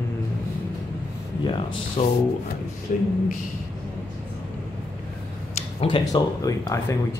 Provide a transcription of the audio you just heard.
Yeah, so I think, okay, so I think we